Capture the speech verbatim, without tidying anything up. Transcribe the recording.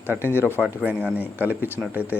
Thirteen zero forty five కానీ కలిపించినట్టయితే.